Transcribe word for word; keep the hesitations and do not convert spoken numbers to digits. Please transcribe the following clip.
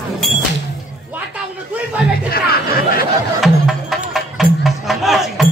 வாட்டா உன்னை தூக்கி போய் வைக்கிறா.